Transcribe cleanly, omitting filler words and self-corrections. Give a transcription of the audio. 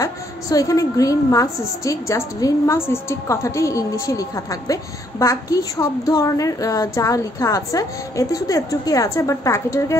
So এখানে green mask stick, just green mask stick কথাটি ইংলিশে লেখা থাকবে, বাকি সব ধরনের যা লেখা আছে এতে শুধু এতটুকুই আছে। বাট প্যাকেটের গায়ে